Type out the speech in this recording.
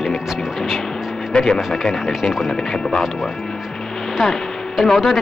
اكلمك تسيبيني وتمشي. ناديه، مهما كان إحنا الاثنين كنا بنحب بعض. طارق، الموضوع ده.